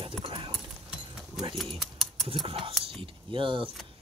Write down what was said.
The ground ready for the grass seed. Yes.